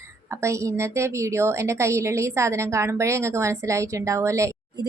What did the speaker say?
അപ്പോൾ ഇന്നത്തെ വീഡിയോ എന്റെ കയ്യിലുള്ള ഈ സാധനം കാണുമ്പോഴേ നിങ്ങൾക്ക് മനസ്സിലായിട്ടുണ്ടാവും അല്ലേ? ഇത്.